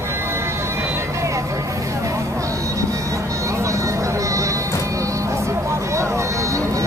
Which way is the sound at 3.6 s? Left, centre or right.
Right.